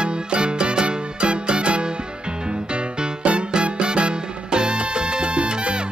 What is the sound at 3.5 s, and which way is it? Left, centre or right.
Music, right.